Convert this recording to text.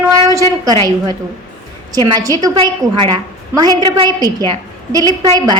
આયોજન કરાયું હતું, જેમાં જીતુભાઈ કુહાડા, મહેન્દ્રભાઈ પીઠિયા, દિલીપભાઈ.